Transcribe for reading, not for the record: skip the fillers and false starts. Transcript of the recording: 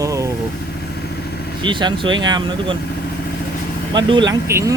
สีสันสวยงามนะทุกคน มาดูหลังเก๋ง